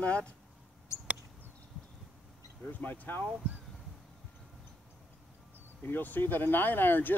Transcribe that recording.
That. There's my towel. And you'll see that a 9-iron just